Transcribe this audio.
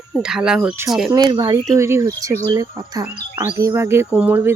ঢালা হচ্ছে। স্বপ্নের বাড়ি তৈরি হচ্ছে বলে কথা। আগে ভাগে কোমর।